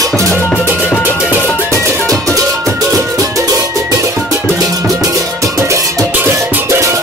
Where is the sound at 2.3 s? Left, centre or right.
Right.